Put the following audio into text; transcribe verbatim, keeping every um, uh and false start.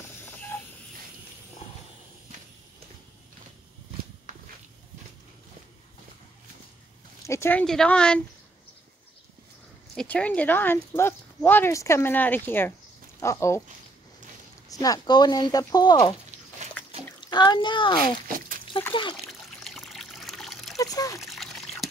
I turned it on. I turned it on. Look, water's coming out of here. Uh-oh. It's not going in the pool. Oh no. What's up? What's up?